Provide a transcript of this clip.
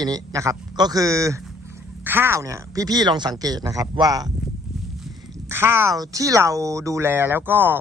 นี้นะครับ ก็คือ ข้าวเนี่ยพี่ๆลองสังเกตนะครับว่า ข้าวที่เราดูแลแล้วก็